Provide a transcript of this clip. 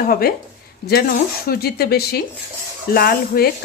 হবে, যেন সুজিতে বেশি লাল হয়ে।